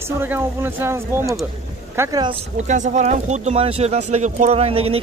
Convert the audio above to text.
So'ragan obunachilarimiz bormidi? Как раз o'tgan safar ham xuddi mana shu yerdan sizlarga qora rangdagi.